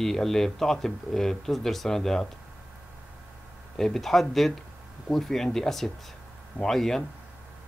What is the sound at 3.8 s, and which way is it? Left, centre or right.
Speech, centre.